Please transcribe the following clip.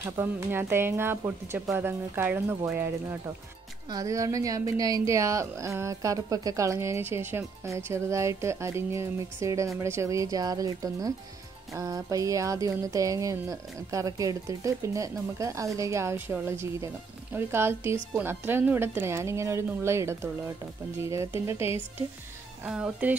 അപ്പം ഞാൻ തേങ്ങ പൊട്ടിച്ചപ്പോൾ അതങ്ങ് കഴന്നു പോയായിരുന്നു കേട്ടോ. അത് കാരണം ഞാൻ പിന്നെ അതിന്റെ ആ കറുപ്പൊക്കെ കളഞ്ഞതിന് ശേഷം ചെറുതായിട്ട് അരിഞ്ഞ് മിക്സിയുടെ നമ്മുടെ ചെറിയ ജാറിലിട്ടൊന്ന് പയ്യെ ആദ്യം ഒന്ന് തേങ്ങയൊന്ന് കറക്കി എടുത്തിട്ട് പിന്നെ നമുക്ക് അതിലേക്ക് ആവശ്യമുള്ള ജീരകം ഒരു കാൽ ടീസ്പൂൺ, അത്രയൊന്നും ഇടത്തില്ല, ഞാനിങ്ങനെ ഒരു നുള്ളേ ഇടത്തുള്ളൂ കേട്ടോ. അപ്പം ജീരകത്തിന്റെ ടേസ്റ്റ് ഒത്തിരി.